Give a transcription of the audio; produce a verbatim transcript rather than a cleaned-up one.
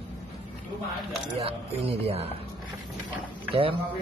Ya, ini dia. Cam.